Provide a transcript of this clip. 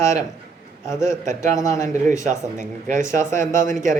അത് തെറ്റാണെന്നാണ് എന്റെ ഒരു വിശ്വാസം. നിങ്ങൾക്ക് വിശ്വാസം എന്താണെന്ന് എനിക്കറിയില്ല.